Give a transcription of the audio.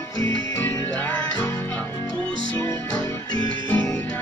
Pigilan ang puso mong di.